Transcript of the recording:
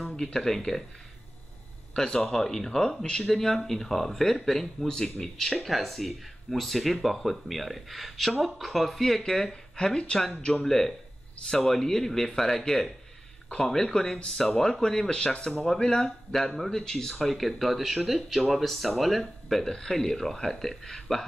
Getränke، غذاها اینها، نوشیدنی هم اینها. Wer bringt Musik mit؟ چه کسی موسیقی با خود میاره؟ شما کافیه که همین چند جمله سوالی W-Frage کامل کنین، سوال کنین و شخص مقابل در مورد چیزهایی که داده شده جواب سوال بده. خیلی راحته و.